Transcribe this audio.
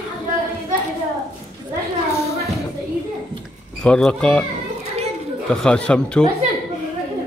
فرق تخاصمت.